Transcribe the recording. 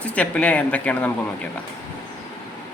സ്റ്റെപ്പിൽ എന്തൊക്കെയാണ് നമുക്ക് നോക്കിയേക്കാം.